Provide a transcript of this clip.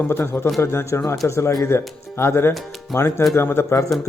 79ನೇ ಸ್ವಾತಂತ್ರ್ಯ ದಿನಾಚರಣೆ ಆಚರಿಸಲಾಗಿದೆ. ಆದರೆ ಮಾಣಿಕ್ಯನಹಳ್ಳಿ ಗ್ರಾಮದ ಪ್ರಾಥಮಿಕ.